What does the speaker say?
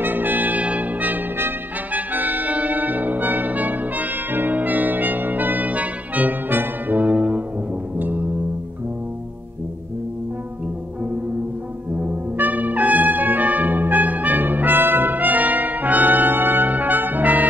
(no speech)